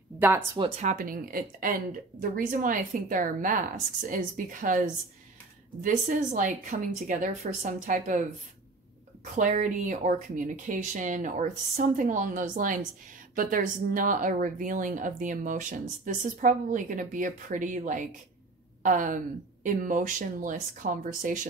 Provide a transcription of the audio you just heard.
That's what's happening. And the reason why I think there are masks is because this is like coming together for some type of clarity or communication or something along those lines, but there's not a revealing of the emotions. This is probably going to be a pretty like emotionless conversation.